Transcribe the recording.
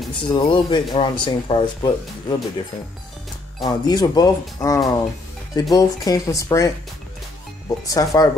This is a little bit around the same price, but a little bit different. These were both, they both came from Sprint. Sapphire.